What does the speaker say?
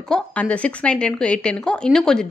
அந்த 699க்கும் 810க்கும் இன்னும் கொஞ்சம்.